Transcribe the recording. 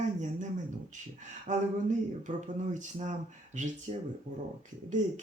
Неминучі, але вони пропонують нам життєві уроки. Деякі